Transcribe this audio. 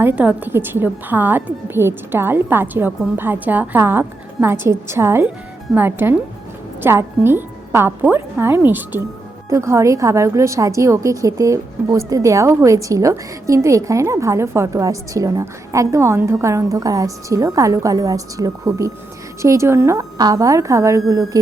আমাদের তরফ থেকে ছিল ভাত, ভেজ ডাল, 5 রকম ভাজা শাক, মাছের ঝাল, মাটন, চাটনি, পাঁপড় আর মিষ্টি। তো ঘরে খাবারগুলো সাজিয়ে ওকে খেতে বসতে দেওয়াও হয়েছিল, কিন্তু এখানে না ভালো ফটো আসছিল না, একদম অন্ধকার অন্ধকার আসছিল, কালো কালো আসছিল খুবই। সেই জন্য আবার খাবারগুলোকে।